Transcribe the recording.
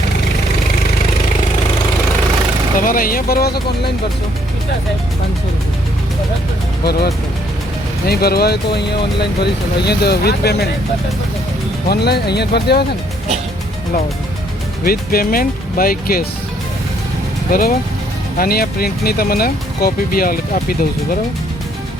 તમારે અહીંયા ભરવા છો કે ઓનલાઈન ભરશો? 500 રૂપિયા ભરવા જ પડે. નહીં ભરવા હોય તો અહીંયા ઓનલાઈન ભરી શકો. અહીંયા with payment online અહીંયા જ ભરી દેવા છે ને? લાવો, with payment by cash, બરાબર. આની આ પ્રિન્ટની તમને કોપી બી આપી દઉં છું, બરાબર.